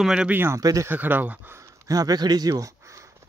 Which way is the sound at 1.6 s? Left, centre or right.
Right.